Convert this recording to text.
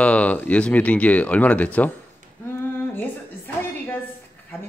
예수 믿은 게 얼마나 됐죠? 예수 사유리가.